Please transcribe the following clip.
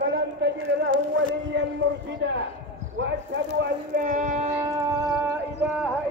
فلن تجد له وليا مرشدا. وأشهد أن لا إله.